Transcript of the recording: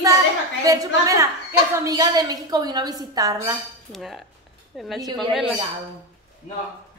Ver Chupamela, que su amiga de México vino a visitarla. En la Y yo hubiera Chupamela. llegado. No.